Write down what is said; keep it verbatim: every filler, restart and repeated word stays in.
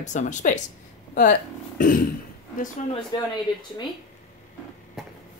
So much space. But this one was donated to me.